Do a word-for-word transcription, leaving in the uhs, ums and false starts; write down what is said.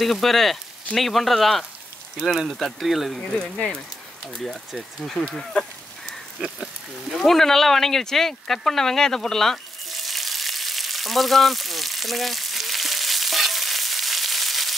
இதுக்கு பேர் இன்னைக்கு பண்ணுறதா? இல்லைண்ணே, இந்த தற்றியல் இதுக்கு இது வெங்காயம். அப்படியா? சரி சரி. பூண்டு நல்லா வணங்கிருச்சு. கட் பண்ண வெங்காயத்தை போடலாம். ஐம்பது கான் சொல்லுங்க.